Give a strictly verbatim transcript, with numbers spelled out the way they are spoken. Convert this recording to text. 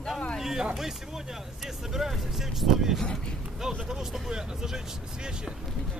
И мы сегодня здесь собираемся в семь часов вечера, да, вот для того, чтобы зажечь свечи.